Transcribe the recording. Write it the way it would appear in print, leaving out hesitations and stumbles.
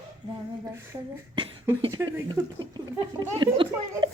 ঘামে যাচ্ছে যে।